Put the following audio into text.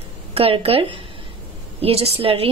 कर कर ये जो स्लरी।